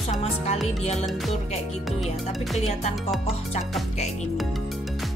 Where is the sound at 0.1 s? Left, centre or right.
Left.